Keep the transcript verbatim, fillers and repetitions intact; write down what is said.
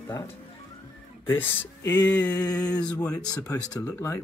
That. This is what it's supposed to look like.